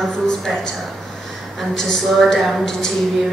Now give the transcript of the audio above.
Feels better and to slow down deterioration.